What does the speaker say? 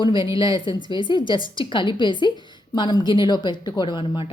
Vanilla essence వేసి just కలిపేసి మనం గిన్నెలో పెట్టుకోవడం అనమాట.